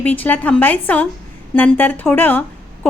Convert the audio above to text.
बीचला थांबायचं, नंतर थोडं.